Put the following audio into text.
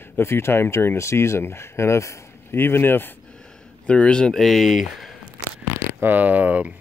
a few times during the season. And even if there isn't a